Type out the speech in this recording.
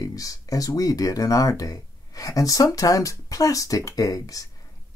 As we did in our day, and sometimes plastic eggs.